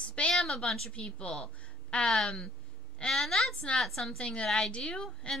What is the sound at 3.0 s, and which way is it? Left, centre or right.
A woman's voice, centre.